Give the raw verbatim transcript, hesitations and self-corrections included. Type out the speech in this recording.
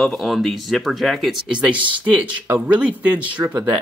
On these zipper jackets is they stitch a really thin strip of that